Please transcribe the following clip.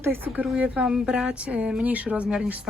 Tutaj sugeruję Wam brać mniejszy rozmiar niż